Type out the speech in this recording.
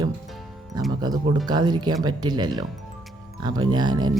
നമുക്കത് കൊടുക്കാതിരിക്കാൻ പറ്റില്ലല്ലോ. അപ്പം ഞാൻ.